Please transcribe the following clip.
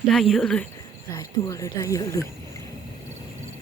ได้เยอะเลย หลายตัวเลยได้เยอะเลย